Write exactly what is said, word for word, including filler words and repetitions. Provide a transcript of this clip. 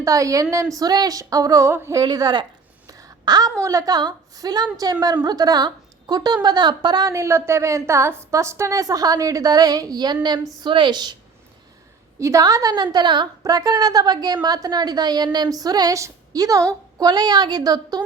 ಅಂತ N M Suresh ಅವರು ಹೇಳಿದ್ದಾರೆ. ಆ ಮೂಲಕ ಫಿಲಂ ಚೇಂಬರ್ ಮೃತರ ಕುಟುಂಬದ ಪರ ನಿಲ್ಲುತ್ತೇವೆ ಅಂತ ಸ್ಪಷ್ಟನೆ ಸಹ ನೀಡಿದ್ದಾರೆ ಎನ್ ಎಂ ಸುರೇಶ್. ಇದಾದ ನಂತರ ಪ್ರಕರಣದ ಬಗ್ಗೆ ಮಾತನಾಡಿದ ಎನ್ ಎಂ ಸುರೇಶ್, ಇದು ಕೊಲೆಯಾಗಿದ್ದು.